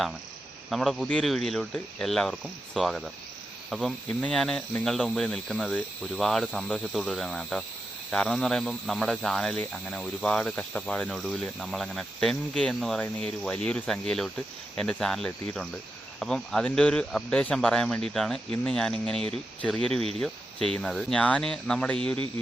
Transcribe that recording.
ആണ്. നമ്മുടെ പുതിയൊരു വീഡിയോയിലോട്ട് എല്ലാവർക്കും സ്വാഗതം. അപ്പം ഇന്ന് ഞാൻ നിങ്ങളുടെ മുമ്പിൽ നിൽക്കുന്നത് ഒരുപാട് സന്തോഷത്തോടുകൂടിയാണ് കേട്ടോ. കാരണം എന്ന് പറയുമ്പം നമ്മുടെ ചാനൽ അങ്ങനെ ഒരുപാട് കഷ്ടപ്പാടിനൊടുവിൽ നമ്മളങ്ങനെ 10K എന്ന് പറയുന്ന ഈ ഒരു വലിയൊരു സംഖ്യയിലോട്ട് എന്റെ ചാനൽ എത്തിയിട്ടുണ്ട്. അപ്പം അതിന്റെ ഒരു അപ്ഡേഷൻ പറയാൻ വേണ്ടിയിട്ടാണ് ഇന്ന് ഞാനിങ്ങനെ ഒരു ചെറിയൊരു വീഡിയോ ചെയ്യുന്നത്. ഞാൻ നമ്മുടെ ഈ ഒരു